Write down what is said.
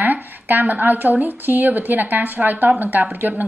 ការមិនឲ្យចូលនេះជាវិធានការឆ្លើយតបនឹងការប្រយុទ្ធនឹង